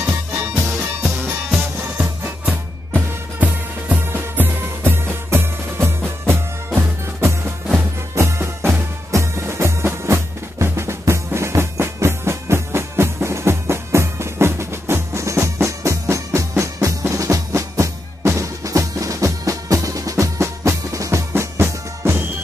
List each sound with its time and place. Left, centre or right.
0.0 s music: right
2.9 s music: right